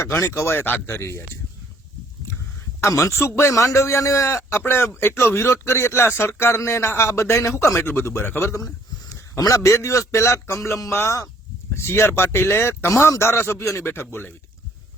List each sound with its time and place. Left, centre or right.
0.0 s speech: left
2.8 s a man's voice: left